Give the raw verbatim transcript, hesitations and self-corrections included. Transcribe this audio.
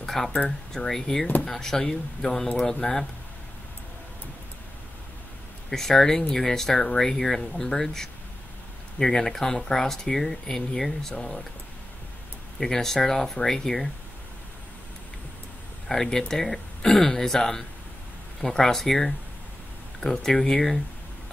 Copper is right here. I'll show you. Go on the world map. You're starting, you're gonna start right here in Lumbridge. You're gonna come across here, in here. So look, you're gonna start off right here. How to get there is um, come across here, go through here.